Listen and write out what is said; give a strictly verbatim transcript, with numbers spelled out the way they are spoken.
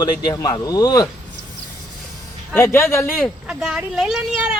બોલી દે મારું. એ જે જલ્દી. આ ગાડી લઈ લે ને યાર.